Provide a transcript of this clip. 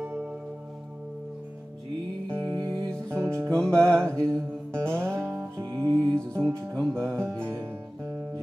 Jesus, won't you come by here? Jesus, won't you come by here?